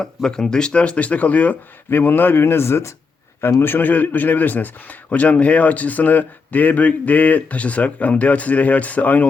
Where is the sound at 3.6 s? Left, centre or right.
Left.